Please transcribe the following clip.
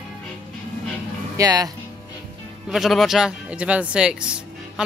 Yeah. Roger Roger in 2006.